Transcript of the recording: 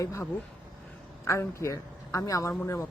ভাবুক, I don't care. আমি আমার মনের মতো।